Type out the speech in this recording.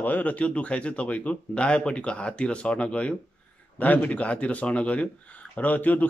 भयो र त्यो दुखाइ चाहिँ तपाईँको दायाँपट्टिको हाततिर सर्न गयो, दायाँपट्टिको हाततिर सर्न गयो र त्यो।